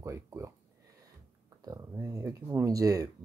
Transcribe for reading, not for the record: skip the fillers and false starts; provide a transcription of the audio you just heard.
있고요. 그 다음에 여기 보면 이제.